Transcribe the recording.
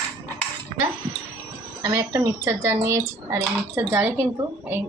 আমি একটা mixture jar নিয়েছি, আর এই মিক্সচার জারে কিন্তু এই